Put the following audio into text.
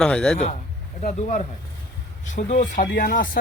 হয়, তাই তো? হ্যাঁ, এটা দুবার হয়। শুধু সাদিয়া।